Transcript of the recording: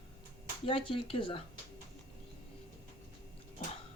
Я тільки за. О.